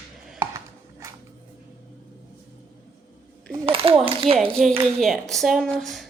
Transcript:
О, є, є, є, є. Це у нас.